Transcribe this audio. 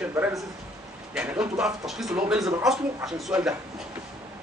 Paralysis. يعني غلطوا بقى في التشخيص اللي هو Bell's من أصله عشان السؤال ده.